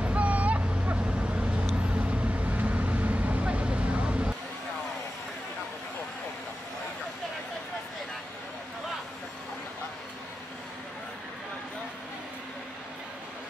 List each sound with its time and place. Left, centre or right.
0.0 s vehicle: right